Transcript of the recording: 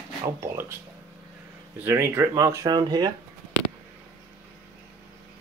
Oh, bollocks. Is there any drip marks round here?